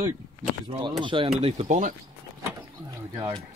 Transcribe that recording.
Which is rather nice. I'll show you underneath the bonnet. There we go.